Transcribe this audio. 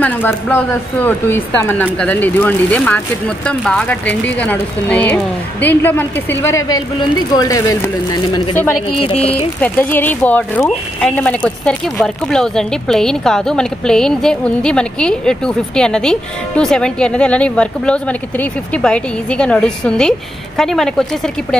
మనం work blouses 2 ఇస్తామన్నాం కదండి. ఇదిగోండి, ఇదే మార్కెట్ మొత్తం బాగా ట్రెండీగా నడుస్తున్నాయి. దీంట్లో మనకి సిల్వర్ అవైలబుల్ ఉంది, గోల్డ్ అవైలబుల్ ఉందండి మనకి. సో మనకి ఇది పెద్ద జరీ బార్డరు అండ్ మనకి వచ్చేసరికి వర్క్ బ్లౌజ్ అండి, ప్లెయిన్ కాదు. మనకి ప్లెయిన్ ఉంది మనకి 250 అన్నది, 270 అన్నది. అలానే వర్క్ బ్లౌజ్ మనకి 350 బయట ఈజీగా నడుస్తుంది. కానీ మనకి వచ్చేసరికి ఇప్పుడు.